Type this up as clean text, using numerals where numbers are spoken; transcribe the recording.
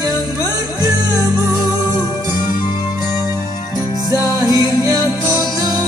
Yang berdebu, zahirnya kotor.